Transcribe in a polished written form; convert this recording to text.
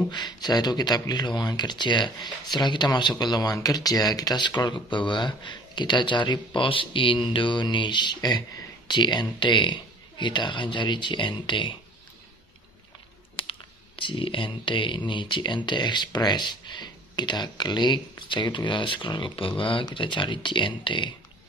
Setelah itu kita pilih lowongan kerja. Setelah kita masuk ke lowongan kerja, kita scroll ke bawah, kita cari Pos Indonesia, JNT. Kita akan cari JNT. JNT ini JNT Express. Kita klik, setelah itu kita scroll ke bawah, kita cari JNT.